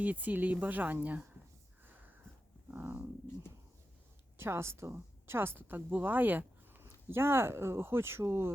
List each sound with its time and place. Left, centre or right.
0.0 s a woman's voice: right
2.6 s wild animals: right
4.4 s speech: right